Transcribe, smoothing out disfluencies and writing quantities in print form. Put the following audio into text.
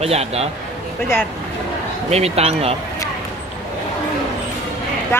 ประหยัดเหรอ ประหยัด ไม่มีตังค์เหรอ